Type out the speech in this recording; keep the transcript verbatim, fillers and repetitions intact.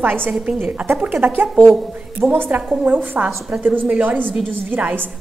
Vai se arrepender. Até porque daqui a pouco eu vou mostrar como eu faço para ter os melhores vídeos virais.